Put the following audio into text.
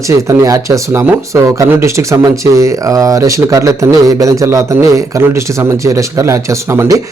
ఇతన్ని యాడ్ చేస్తున్నాము. So Kurnool district సంబంధించి రేషన్ కార్డులు ఇతన్ని బేతంచెర్ల అతన్ని కర్నూలు డిస్టిక్ సంబంధించి రేషన్ కార్డులు యాడ్ చేస్తున్నామండి.